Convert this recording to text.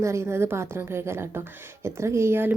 പറയുന്നത് പാത്രം കഴുകലാട്ടോ. എത്ര കഴുകിയാലും.